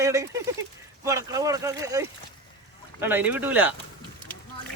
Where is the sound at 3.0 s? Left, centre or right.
Centre.